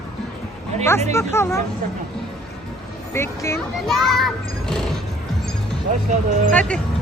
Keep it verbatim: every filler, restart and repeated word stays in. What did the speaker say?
Bas bakalım. Bekleyin. Başladı. Hadi.